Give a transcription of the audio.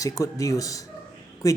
Sicut Deus, qui.